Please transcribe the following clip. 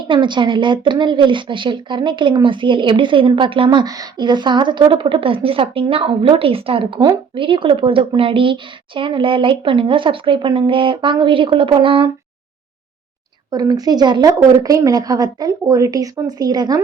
நம்ம சேனலில் திருநெல்வேலி ஸ்பெஷல் கருணைக்கிழங்கு மசியல் எப்படி செய்யுதுன்னு பார்க்கலாமா? இதை சாதத்தோடு போட்டு பிசைஞ்சு சாப்பிட்டிங்கன்னா அவ்வளோ டேஸ்ட்டாக இருக்கும். வீடியோக்குள்ளே போகிறதுக்கு முன்னாடி சேனலை லைக் பண்ணுங்கள், சப்ஸ்கிரைப் பண்ணுங்கள். வாங்க வீடியோக்குள்ளே போகலாம். ஒரு மிக்சி ஜாரில் ஒரு கை மிளகாய் வத்தல், ஒரு டீஸ்பூன் சீரகம்,